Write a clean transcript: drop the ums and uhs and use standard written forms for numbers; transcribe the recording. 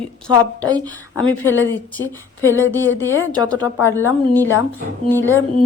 সবটাই আমি ফেলে দিচ্ছি। ফেলে দিয়ে দিয়ে যতটা পারলাম নিলাম, নিলে।